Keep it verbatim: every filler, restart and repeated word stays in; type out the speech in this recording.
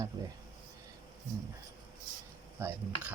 ากเลย ใส่เป็น